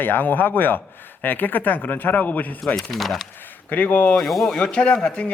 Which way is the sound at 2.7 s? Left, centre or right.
Centre.